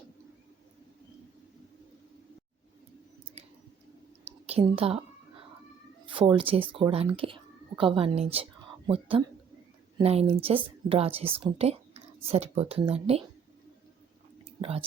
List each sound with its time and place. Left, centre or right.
4.3 s a woman's voice: right
6.1 s a woman's voice: right
14.6 s speech: right